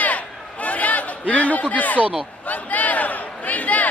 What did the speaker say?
Или Люку Бессону.